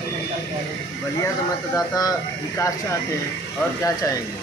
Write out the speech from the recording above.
बलिया के मतदाता विकास चाहते हैं और क्या चाहेंगे?